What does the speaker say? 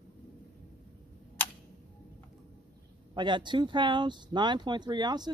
I got 2 pounds, 9.3 ounces.